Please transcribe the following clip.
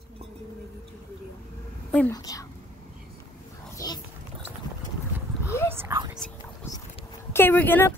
Wait, Motel. Yes. Yes, I wanna see. Okay, we're gonna.